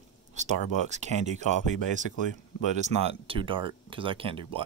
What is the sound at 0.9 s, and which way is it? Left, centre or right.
Speech, centre.